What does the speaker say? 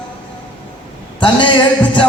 തന്നെ ഏൽപ്പിച്ച.